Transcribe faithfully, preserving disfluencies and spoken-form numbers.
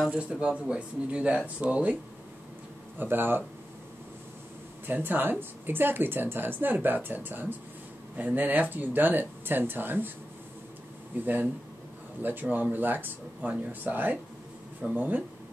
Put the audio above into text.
Just above the waist. And you do that slowly, about ten times, exactly ten times, not about ten times. And then after you've done it ten times, you then let your arm relax on your side for a moment.